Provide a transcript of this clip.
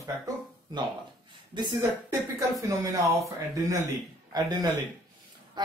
Back to normal. This is a typical phenomena of adrenaline.